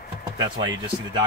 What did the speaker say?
That's why you just see the dock.